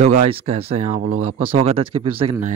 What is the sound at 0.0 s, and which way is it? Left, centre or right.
Speech, right.